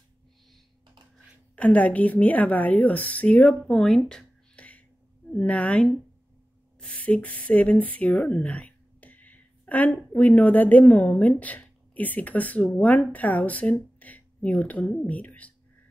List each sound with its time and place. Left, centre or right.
1.5 s a woman's voice: centre